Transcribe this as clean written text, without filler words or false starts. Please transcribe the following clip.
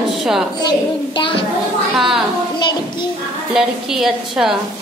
अच्छा। हाँ। लड़की। लड़की, अच्छा।